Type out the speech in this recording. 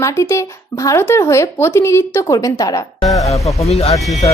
মাটিতে ভারতের হয়ে প্রতিনিধিত্ব করবেন তারা। Performing arts.